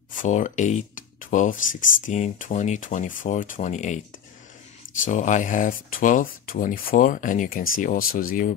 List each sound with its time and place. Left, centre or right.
0.1 s speech: left
5.0 s speech: left